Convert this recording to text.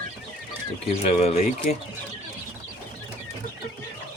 Такі вже великі.